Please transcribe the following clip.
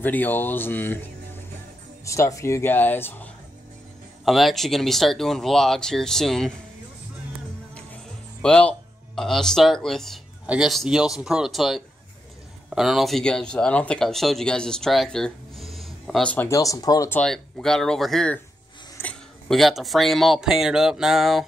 Videos and stuff for you guys. I'm actually going to be start doing vlogs here soon. Well, I'll start with, I guess, the Gilson prototype. I don't know if you guys, I don't think I've showed you guys this tractor. That's my Gilson prototype. We got it over here. We got the frame all painted up now.